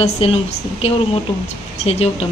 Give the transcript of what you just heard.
સેનું કેવડું મોટું છે જો.